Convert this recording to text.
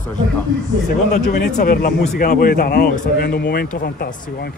Città. Seconda giovinezza per la musica napoletana, no? Che sta vivendo un momento fantastico anche.